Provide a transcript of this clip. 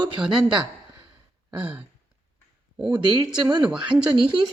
변한다. 오, 내일쯤은 완전히 흰.